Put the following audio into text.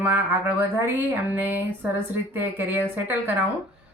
આગળ વધારી એમને સરસ રીતે કેરિયર સેટલ કરાવું.